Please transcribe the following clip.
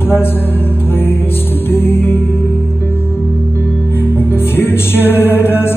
Pleasant place to be when the future doesn't.